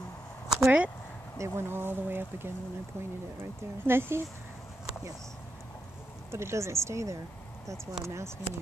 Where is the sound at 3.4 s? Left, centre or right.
Right.